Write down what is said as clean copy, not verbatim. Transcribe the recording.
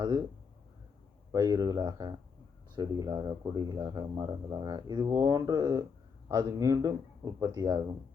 அது பயிர்களாக, செடிகளாக, கொடிகளாக, மரங்களாக இது போன்று அது மீண்டும் உற்பத்தியாகும்.